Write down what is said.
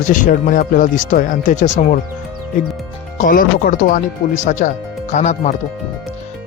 शर्टमध्ये आपल्याला दिसतोय आणि त्याच्यासमोर एक कॉलर पकडतो आणि पोलिसाच्या कानात मारतो.